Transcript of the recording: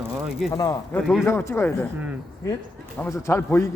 이게 하나. 이거 동영상으로 찍어야 돼. 셋. 하면서 잘 보이게.